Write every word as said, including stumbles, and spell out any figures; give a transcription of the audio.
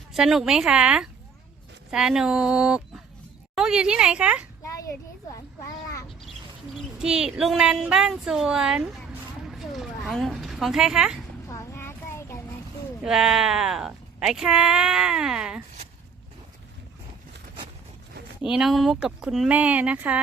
สนุกไหมคะ สนุกมุกอยู่ที่ไหนคะ เราอยู่ที่สวนฝรั่ง ที่ลุงนันบ้านสวน สวน ของของใครคะ ของอาก้อยกับนากุ้ง ว้าว ไปค่ะ นี่น้องมุกกับคุณแม่นะคะ